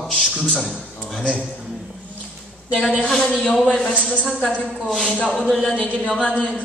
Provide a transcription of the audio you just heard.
祝福される。アメン。 내가 내 하나님 여호와의 말씀을 삼가 듣고 내가 오늘날 네게 명하는.